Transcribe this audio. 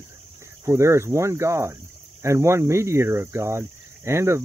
For there is one God, and one mediator of God and of